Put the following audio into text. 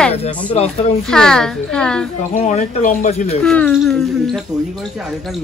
এখন তো রাস্তাটা উঁচু হয়ে গেছে, তখন অনেকটা লম্বা ছিল। এটা তৈরি করেছে আগেকার।